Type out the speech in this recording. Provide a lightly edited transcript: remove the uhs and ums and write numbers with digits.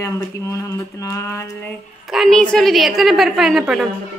53, 54. அக்கா, நீ சொல்லுது எத்தனை பருப்பா என்ன படம்?